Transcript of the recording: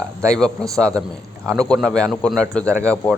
దైవ ప్రసాదమే. అనుకున్నవి అనుకున్నట్లు జరగకపోవడం.